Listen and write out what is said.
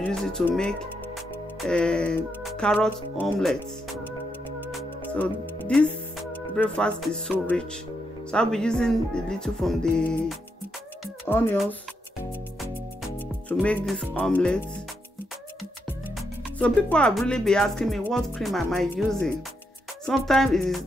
Use it to make a carrot omelette. So this breakfast is so rich. So I'll be using the little from the onions to make this omelette. So people have really been asking me what cream am I using. Sometimes it is